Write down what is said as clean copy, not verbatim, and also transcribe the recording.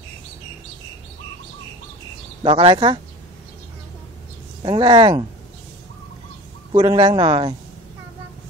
ดอกอะไรคะ แรงๆ พูดแรงๆหน่อย